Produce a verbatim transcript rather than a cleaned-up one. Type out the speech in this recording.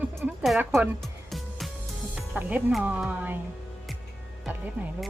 แต่ละคน ตัดเล็บหน่อย ตัดเล็บหน่อยลูก